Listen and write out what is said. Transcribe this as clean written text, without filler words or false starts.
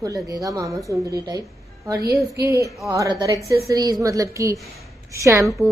तो लगेगा मामा चुंदड़ी टाइप। और ये उसकी और अदर एक्सेसरीज, मतलब कि शैम्पू।